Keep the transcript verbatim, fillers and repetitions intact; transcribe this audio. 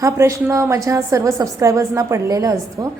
हा प्रश्न माझ्या सर्व सबस्क्रायबर्सना पडलेला असतो.